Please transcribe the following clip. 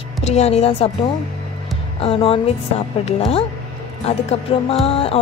பிரியாணி தான் சாப்பிட்டோம், நான்வெஜ் சாப்பிடல. அதுக்கப்புறமா.